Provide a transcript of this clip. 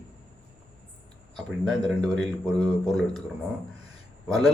அப்படின்னு தான் இந்த ரெண்டு வரியில் பொருள் எடுத்துக்கிறணும். வள்ளல்.